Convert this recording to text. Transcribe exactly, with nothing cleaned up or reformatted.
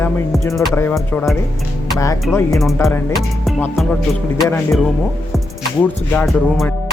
ఇంజిన్లో driver చూడాలి, బ్యాక్లో ఈయన ఉంటారండి. మొత్తం కూడా చూసుకుంటే ఇదేనండి room, goods gourd room.